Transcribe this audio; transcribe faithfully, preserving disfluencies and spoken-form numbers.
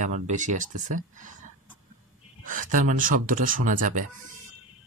আমার বেশি আসতেছে, তার মানে শব্দটা শোনা যাবে।